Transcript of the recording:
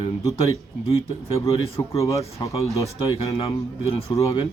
2 তারিখ 2 ফেব্রুয়ারি শুক্রবার সকাল 10টায় এখানে নাম বিতরণ শুরু হবেন।